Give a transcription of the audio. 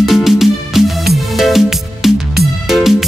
(no speech)